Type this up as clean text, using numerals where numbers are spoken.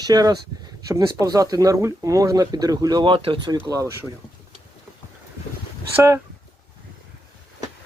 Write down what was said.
Ще раз, щоб не сповзати на руль, можна підрегулювати оцею клавішою. Все.